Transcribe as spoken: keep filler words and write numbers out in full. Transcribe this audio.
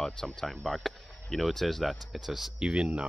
Some time back. You notice that it is even now.